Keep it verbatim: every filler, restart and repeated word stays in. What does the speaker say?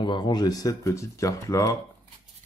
On va ranger cette petite carte-là.